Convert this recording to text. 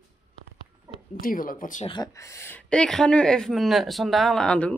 Die wil ook wat zeggen. Ik ga nu even mijn sandalen aandoen.